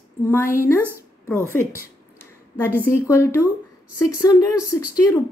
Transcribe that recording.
minus profit, that is equal to 660.